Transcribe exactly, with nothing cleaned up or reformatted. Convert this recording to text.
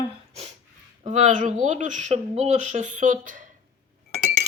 Важу воду, щоб було шістсот.